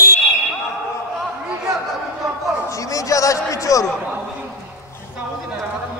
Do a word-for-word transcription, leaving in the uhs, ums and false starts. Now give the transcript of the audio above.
Și mingea, dar și piciorul.